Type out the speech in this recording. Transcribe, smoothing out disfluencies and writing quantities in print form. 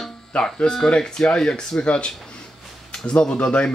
Tak, to jest korekcja i jak słychać, znowu dodajmy.